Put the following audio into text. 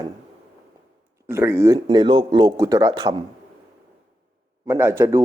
หรือในโลกโลกุตรธรรม มันอาจจะดู